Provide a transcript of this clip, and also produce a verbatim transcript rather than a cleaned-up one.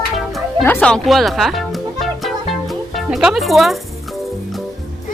น้าสองกลัวเหรอคะ แล้วก็ไม่กลัว